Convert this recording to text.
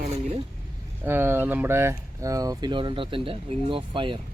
ആണെങ്കിൽ നമ്മുടെ ഫിലോഡെൻഡ്രത്തിന്റെ ring of fire.